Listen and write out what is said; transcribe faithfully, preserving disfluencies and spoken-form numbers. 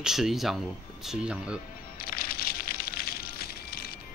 吃一张我吃一张二。